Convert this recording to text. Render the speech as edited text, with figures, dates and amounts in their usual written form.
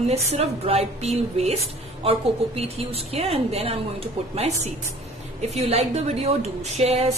हमने सिर्फ dried peel waste और cocopeat use किया, and then I am going to put my seeds. If you like the video, do share,